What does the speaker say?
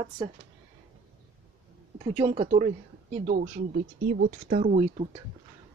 Путем, который и должен быть. И вот второй тут.